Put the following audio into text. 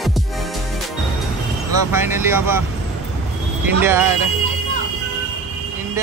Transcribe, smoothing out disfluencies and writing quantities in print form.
ल फाइनली अब इन्डिया आएर।